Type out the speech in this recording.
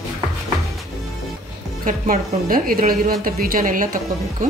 Cut ಮಾಡಿಕೊಂಡು ಇದರೊಳಗಿರುವಂಥ ಬೀಜನೆಲ್ಲ ತಕ್ಕೋಬೇಕು.